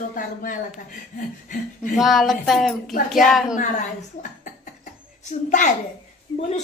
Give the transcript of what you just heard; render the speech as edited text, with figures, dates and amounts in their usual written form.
वाह, लगता है कि क्या हो मारा है उसको। सुनता है रे, बोले।